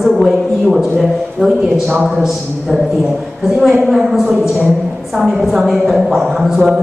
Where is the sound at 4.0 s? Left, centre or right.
Centre.